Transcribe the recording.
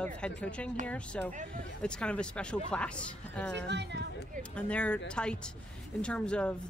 Head coaching here, so it's kind of a special class. And they're tight in terms of